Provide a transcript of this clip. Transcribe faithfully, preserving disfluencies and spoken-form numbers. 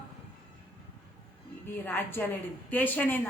ಇಡೀ ರಾಜ್ಯ ಅಲ್ಲ, ಇಡೀ ದೇಶನೇ.